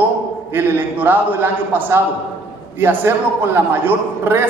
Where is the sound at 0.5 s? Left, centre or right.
Right.